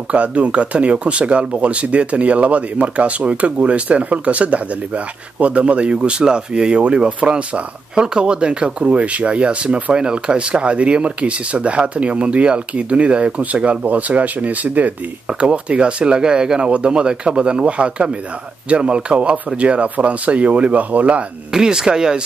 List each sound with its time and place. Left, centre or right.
0.1 s speech: right
21.5 s speech: centre